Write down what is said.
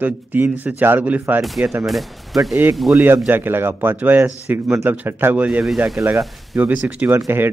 तो 3 से 4 गोली फायर किया था मैंने, बट एक गोली अब जाके लगा, पांचवा या मतलब छठा गोली अभी जाके लगा, जो भी 61 का हेड।